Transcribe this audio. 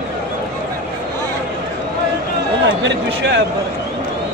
والله برد وشاب.